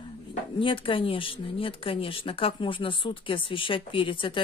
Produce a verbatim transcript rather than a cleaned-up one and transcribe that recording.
Нет, конечно, нет, конечно. Как можно сутки освещать перец? Это